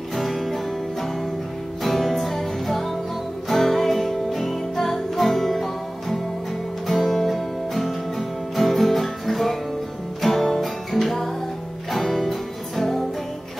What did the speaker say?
ด้วยน้ำเปล่ายิ่งเทน้ำลงไป มีแต่ล้นออก คนเก่ารักเก่าเธอไม่เค